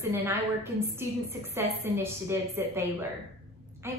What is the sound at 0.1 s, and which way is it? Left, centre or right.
Speech, centre.